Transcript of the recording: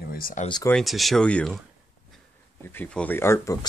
Anyways, I was going to show you people the art books.